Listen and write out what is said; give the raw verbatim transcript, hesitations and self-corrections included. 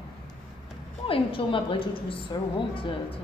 المهم نتوما بغيتو توسعوهم.